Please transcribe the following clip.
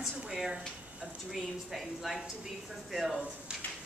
Aware of dreams that you'd like to be fulfilled.